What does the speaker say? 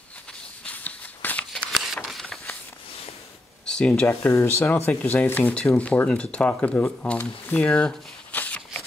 It's the injectors. I don't think there's anything too important to talk about on here.